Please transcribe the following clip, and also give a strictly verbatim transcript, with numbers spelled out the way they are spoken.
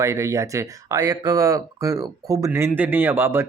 રહ્યા છે. આ એક ખૂબ નિંદનીય બાબત.